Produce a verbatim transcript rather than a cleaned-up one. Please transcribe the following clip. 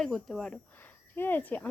করতে পারো, ঠিক আছে।